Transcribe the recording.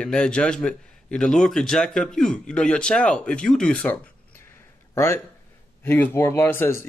And that judgment, the Lord could jack up you, your child, if you do something, right? He was born blind. It says,